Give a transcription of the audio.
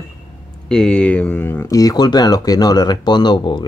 Y disculpen a los que no le respondo porque